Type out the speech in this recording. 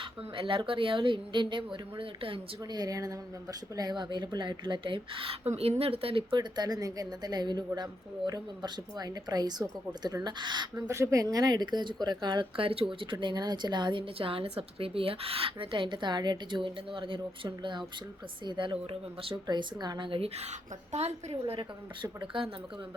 അപ്പം എല്ലാവർക്കും അറിയാമല്ലോ, ഇന്ത്യൻ ടൈം 1 മണി തൊട്ട് 5 മണി വരെയാണ് നമ്മൾ membership live available ആയിട്ടുള്ള ടൈം. അപ്പം ഇന്നെടുത്താലും ഇപ്പോൾ എടുത്താലും നിങ്ങൾക്ക് ഇന്നത്തെ ലൈവിൽ കൂടാം. അപ്പം ഓരോ മെമ്പർഷിപ്പും അതിന്റെ പ്രൈസും ഒക്കെ കൊടുത്തിട്ടുണ്ട്. മെമ്പർഷിപ്പ് എങ്ങനെ എടുക്കുക വെച്ചാൽ കുറേ ആൾക്കാർ ചോദിച്ചിട്ടുണ്ട്. എങ്ങനെയാണെന്ന് വെച്ചാൽ ആദ്യം എന്റെ ചാനൽ സബ്സ്ക്രൈബ് ചെയ്യുക, എന്നിട്ട് അതിന്റെ താഴെയായിട്ട് ജോയിൻ എന്ന് പറഞ്ഞൊരു ഓപ്ഷൻ ഉണ്ട്. ആ ഓപ്ഷൻ പ്രസ് ചെയ്താൽ ഓരോ മെമ്പർഷിപ്പ് പ്രൈസും കാണാൻ കഴിയും. അപ്പം താല്പര്യമുള്ളവരൊക്കെ മെമ്പർഷിപ്പ് എടുക്കുക. നമുക്ക്.